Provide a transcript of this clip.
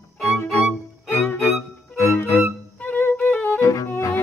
(no speech)